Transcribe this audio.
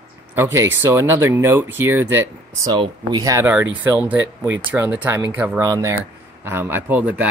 Okay, so another note here that, so we had already filmed it. We had thrown the timing cover on there. I pulled it back.